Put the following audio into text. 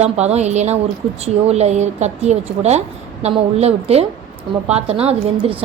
பதம். இல்லைன்னா ஒரு குச்சியோ இல்லை கத்தியை வச்சு கூட நம்ம உள்ளே விட்டு நம்ம பார்த்தோன்னா அது வெந்துருச்சு.